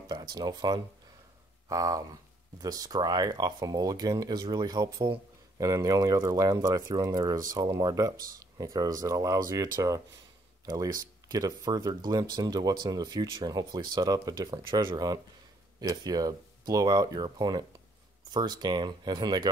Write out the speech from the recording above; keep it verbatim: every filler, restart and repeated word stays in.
That's no fun. Um, the Scry off a mulligan is really helpful. And then the only other land that I threw in there is Halimar Depths, because it allows you to at least get a further glimpse into what's in the future and hopefully set up a different treasure hunt if you blow out your opponent first game and then they go